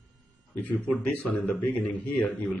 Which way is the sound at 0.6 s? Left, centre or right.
Left.